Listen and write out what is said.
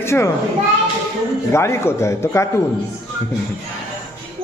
দেখছো গাড়ি কোথায়? তো কার্টুন।